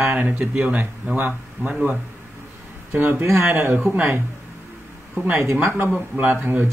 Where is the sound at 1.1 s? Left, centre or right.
Right.